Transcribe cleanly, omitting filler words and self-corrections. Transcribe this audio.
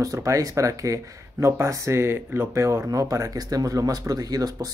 Nuestro país para que no pase lo peor, ¿no? Para que estemos lo más protegidos posible.